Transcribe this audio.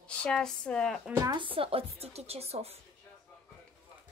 Сейчас у нас от стільки часов.